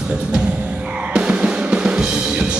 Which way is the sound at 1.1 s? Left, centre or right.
Right.